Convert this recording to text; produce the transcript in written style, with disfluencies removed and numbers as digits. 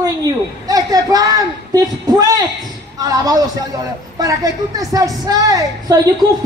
You. Este pan. This bread. Alabado sea Dios. Para que tú te sacies. So you could